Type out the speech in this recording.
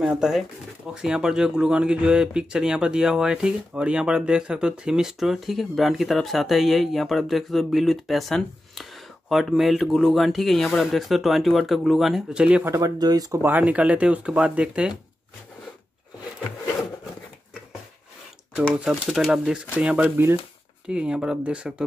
में आता है बॉक्स। यहाँ पर जो है ग्लूगन की जो है पिक्चर यहाँ पर दिया हुआ है, ठीक है। और यहाँ पर आप देख सकते हो थेमिस्टो, ठीक है, ब्रांड की तरफ से आता है ये। यहाँ पर आप देख सकते हो build with passion hot melt glue gun, ठीक है। यहाँ पर आप देख सकते हो 20 वाट का ग्लूगन है। तो चलिए फटाफट जो इसको बाहर निकाल लेते हैं, उसके बाद देखते हैं। तो सबसे पहले आप देख सकते हैं यहाँ पर बिल, ठीक है, यहाँ पर आप देख सकते हो।